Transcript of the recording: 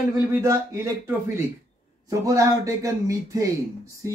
Will be the electrophilic. Suppose I have taken methane,